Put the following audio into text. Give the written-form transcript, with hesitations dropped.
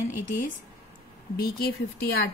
It is BK50R.